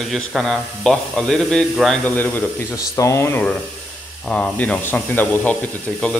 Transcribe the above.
Just kind of buff a little bit, grind a little bit of piece of stone or you know, something that will help you to take all the